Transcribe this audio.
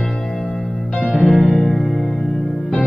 (no speech)